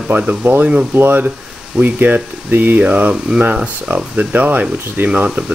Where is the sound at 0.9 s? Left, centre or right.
Right.